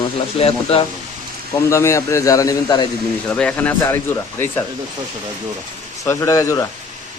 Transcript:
আসলে এতটা কম দামে আপনি যারা নেবেন তারাই জিতবেন ইনশাআল্লাহ। ভাই, এখানে আছে আরেক জোড়া রেসার। এটা 600 টাকা জোড়া। 600 টাকা জোড়া।